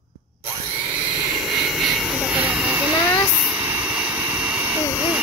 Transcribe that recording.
見どころを混ぜます。うんうん。